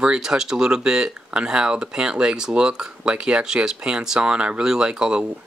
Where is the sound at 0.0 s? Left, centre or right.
Centre.